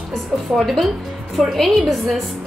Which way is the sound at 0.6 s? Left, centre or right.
Centre.